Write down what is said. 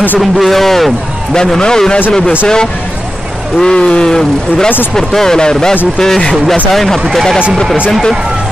Hacer un video de año nuevo, de una vez se los deseo. Y gracias por todo, la verdad. Así que ya saben, Happytech acá siempre presente.